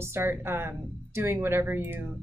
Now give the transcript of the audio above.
Start doing whatever you